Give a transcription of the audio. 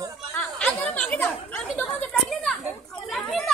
मागे जा. आम्ही दोघं.